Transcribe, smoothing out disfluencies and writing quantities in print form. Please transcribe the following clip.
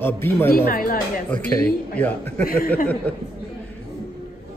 Be My Love. Be My Love, yes. Okay. Be My Yeah.